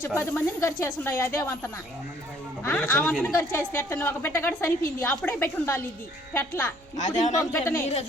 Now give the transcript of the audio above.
10 మందిని గరిచేసి ఉన్నాయి అదే వంతన. ఆ వంతన గరిచేస్తే ఎట్టని ఒక బిడ్డ కూడా చనిపోయింది. అప్పుడే పెట్టి ఉండాలి ఇది పెట్ల. ఇప్పుడు ఇంకొక బిడ్డని.